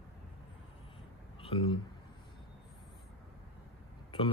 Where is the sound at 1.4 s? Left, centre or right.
Centre.